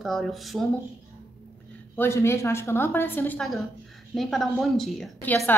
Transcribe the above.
Outra hora eu sumo. Hoje mesmo, acho que eu não apareci no Instagram, nem pra dar um bom dia. Aqui essa